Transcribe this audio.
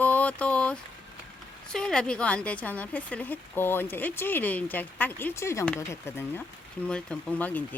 또 수요일날 비가 왔는데 저는 패스를 했고, 이제 일주일, 이제 딱 일주일 정도 됐거든요. 빗물 듬뿍 먹인 지.